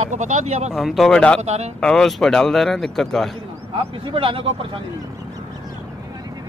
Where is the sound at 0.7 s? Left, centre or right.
Centre.